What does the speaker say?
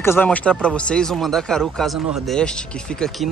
Vai mostrar para vocês o Mandacaru Casa Nordeste, que fica aqui